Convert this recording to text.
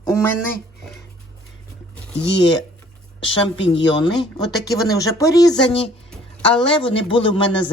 У мене є шампіньйони, отакі вони вже порізані, але вони були в мене.